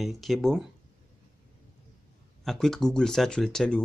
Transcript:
Cable. A quick Google search will tell you.